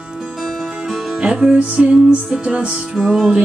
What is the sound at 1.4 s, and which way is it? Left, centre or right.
Music, right.